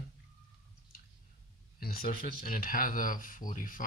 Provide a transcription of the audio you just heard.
In the surface, and it has a 45.